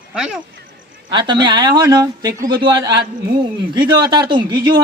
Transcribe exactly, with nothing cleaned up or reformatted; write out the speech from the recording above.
Hello. આ તમે આયા હો ને તો એટલું બધું આ આ હું ઊંઘી જાઉં અત્યારે તો ઊંઘી ગયો.